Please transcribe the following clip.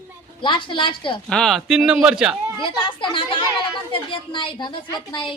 Last last. हा, 3 नंबरच्या. देत असताना आता आम्हाला म्हणतात देत नाही, धंदाच होत नाही.